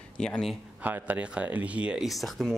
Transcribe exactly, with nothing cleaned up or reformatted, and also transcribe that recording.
يعني هاي الطريقة اللي هي يستخدموها.